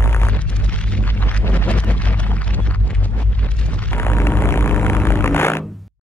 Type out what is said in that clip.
(no speech)